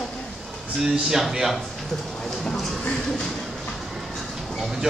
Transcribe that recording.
之向量，我们就。